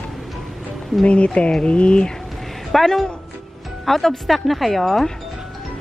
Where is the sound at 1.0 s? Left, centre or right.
Left.